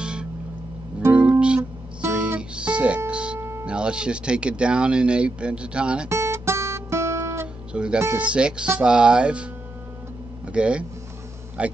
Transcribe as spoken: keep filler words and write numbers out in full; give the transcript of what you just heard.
Root, three, six. Now let's just take it down in A pentatonic. So we've got the six, five, okay. I